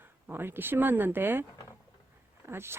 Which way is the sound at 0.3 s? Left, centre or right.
Right.